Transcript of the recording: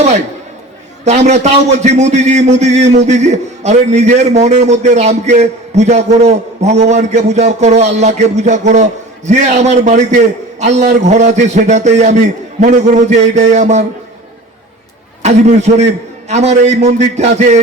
ভাই, তা আমরা তাও বলছি মোদিজি মোদিজি মোদিজি। আরে নিজের মনের মধ্যে রামকে পূজা করো, ভগবানকে পূজা করো, আল্লাহকে পূজা করো। যে আমার বাড়িতে আল্লাহর ঘর আছে সেটাতেই আমি মনে করবো যে এটাই আমার আজমির শরীফ, আমার এই মন্দিরটা আছে।